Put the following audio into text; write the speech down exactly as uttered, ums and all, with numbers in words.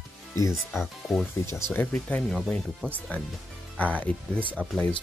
is a cool feature. So every time you are going to post, and uh, it this applies.